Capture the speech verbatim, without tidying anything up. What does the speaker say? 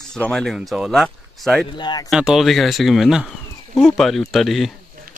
रमाइलो हुन्छ होला सायद। यहाँ तलदेखि आइसक्यौँ होइन, ऊ पारि उतादेखि।